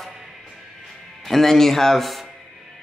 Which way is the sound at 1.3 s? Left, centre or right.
Centre.